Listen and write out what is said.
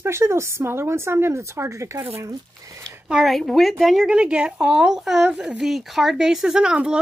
Especially those smaller ones, sometimes it's harder to cut around. All right, then you're going to get all of the card bases and envelopes.